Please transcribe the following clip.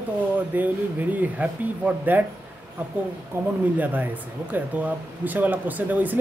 तो they will be very happy for that, आपको common मिल जाता है ऐसे। ओके, तो आप पीछे वाला क्वेश्चन देखो, इसलिए।